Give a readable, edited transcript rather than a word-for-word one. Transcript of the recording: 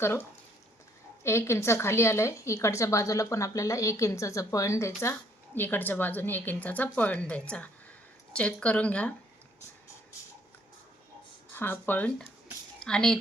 करू. 1 इंच खाली आलं आहे. इकडच्या बाजूला पण आपल्याला 1 इंचाचा पॉईंट द्यायचा, इकडच्या बाजूने 1 इंचाचा पॉईंट द्यायचा. चेक करून घ्या हा पॉईंट. आणि.